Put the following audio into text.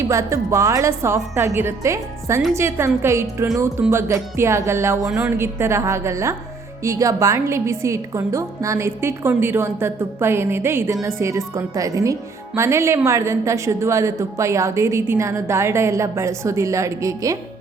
ಬಾತು ಭಾಳ ಸಾಫ್ಟಾಗಿರುತ್ತೆ. ಸಂಜೆ ತನಕ ಇಟ್ಟರು ತುಂಬ ಗಟ್ಟಿ ಆಗಲ್ಲ, ಒಣೊಣಗಿದ ಥರ ಆಗಲ್ಲ. ಈಗ ಬಾಣಲಿ ಬಿಸಿ ಇಟ್ಕೊಂಡು ನಾನು ಎತ್ತಿಟ್ಕೊಂಡಿರುವಂಥ ತುಪ್ಪ ಏನಿದೆ ಇದನ್ನು ಸೇರಿಸ್ಕೊತಾ ಇದ್ದೀನಿ. ಮನೆಯಲ್ಲೇ ಮಾಡಿದಂಥ ಶುದ್ಧವಾದ ತುಪ್ಪ, ಯಾವುದೇ ರೀತಿ ನಾನು ಡಾಲ್ಡ ಎಲ್ಲ ಬಳಸೋದಿಲ್ಲ ಅಡುಗೆಗೆ.